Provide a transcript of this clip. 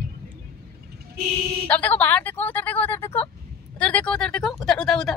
तब देखो बाहर देखो, उधर देखो, उधर देखो, उधर देखो, उधर देखो, उधर उधर उधर।